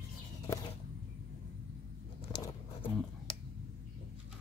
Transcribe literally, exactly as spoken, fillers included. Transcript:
Ừ.